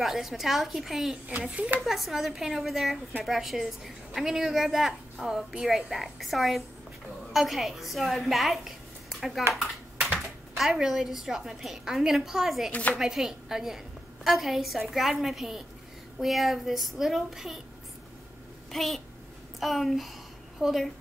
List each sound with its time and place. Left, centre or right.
0.0 s a woman's voice: centre
1.5 s speech: right
1.9 s a woman's voice: centre
18.7 s a woman's voice: centre